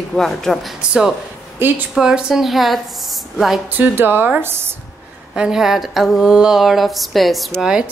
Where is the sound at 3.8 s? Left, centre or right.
Right.